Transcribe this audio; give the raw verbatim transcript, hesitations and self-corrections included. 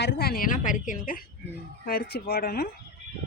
மருதாணியெல்லாம் பறிக்கணுங்க, பறித்து போடணும்.